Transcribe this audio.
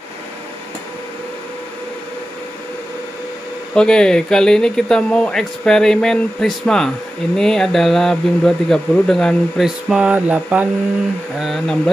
Oke, kali ini kita mau eksperimen prisma. Ini adalah BIM 230 dengan prisma 8 16.